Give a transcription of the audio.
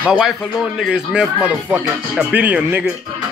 My wife alone, nigga, is meth motherfucking a billion, nigga.